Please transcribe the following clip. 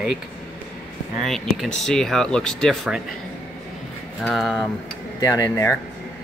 All right, you can see how it looks different down in there.